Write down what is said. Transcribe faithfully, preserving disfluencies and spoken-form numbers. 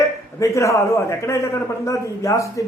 విగ్రహాలు. అది ఎక్కడైతే కనపడిందో అది వ్యాస.